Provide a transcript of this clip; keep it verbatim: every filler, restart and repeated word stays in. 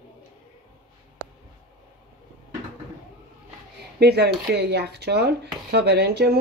می‌ذاریم توی یخچال تا برنجمون.